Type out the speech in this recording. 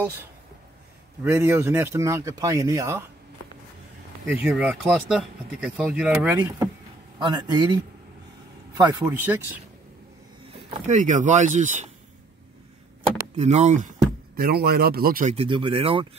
The radio's an aftermarket Pioneer. Here's your cluster. I think I told you that already. 180, 546. Okay, you got visors. They're known. They don't light up. It looks like they do, but they don't.